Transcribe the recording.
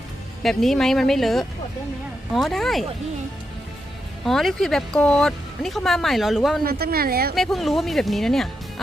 แบบนี้ไหมมันไม่เลอะ กดได้ไหมอ่ะ อ๋อได้ กดนี่ไง อ๋อ liquid แบบกด อันนี้เขามาใหม่เหรอหรือว่ามัน มาตั้งนานแล้ว แม่เพิ่งรู้ว่ามีแบบนี้นะเนี่ย